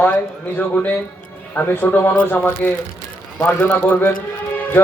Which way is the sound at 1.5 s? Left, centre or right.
Left.